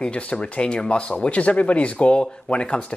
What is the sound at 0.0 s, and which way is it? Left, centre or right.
Speech, left.